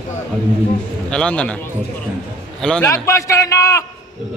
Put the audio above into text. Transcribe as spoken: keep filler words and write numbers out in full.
ఎలా ఉందన్న? ఎలా ఉందన్న?